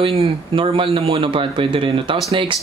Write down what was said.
Gawing normal na monopod, pwede rin. No? Tapos na